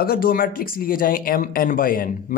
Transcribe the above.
अगर दो मैट्रिक्स लिए जाएं m n by n।